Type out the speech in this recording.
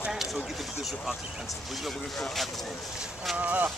So we get the Ziploc pencil. We're gonna call Captain's name.